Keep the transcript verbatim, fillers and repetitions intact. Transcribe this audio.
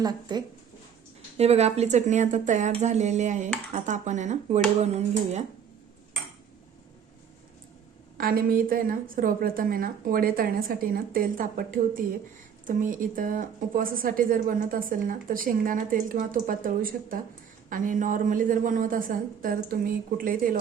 लागते. हे बघा, आपली चटणी आता तयार झालेली आहे. आता आपण आहे ना वडे बनवून घेऊया. आणि मी इथं आहे ना सर्वप्रथम आहे ना वडे तळण्यासाठी ना तेल तापत ठेवतीये. तुम्ही इथं उपवासासाठी जर बनवत असेल ना तर शेंगदाणा तेल किंवा तुपात तळू शकता आणि नॉर्मली जर बनवत असाल तर तुम्ही कुठलंही तेल.